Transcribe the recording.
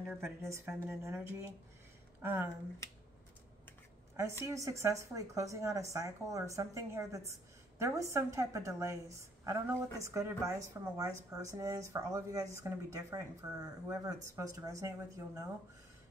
But it is feminine energy. I see you successfully closing out a cycle or something here that's, there was some type of delays. I don't know what this good advice from a wise person is. For all of you guys, it's going to be different. And for whoever it's supposed to resonate with, you'll know.